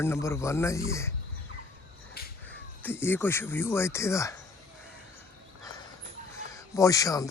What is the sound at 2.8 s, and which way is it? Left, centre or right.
Speech, centre.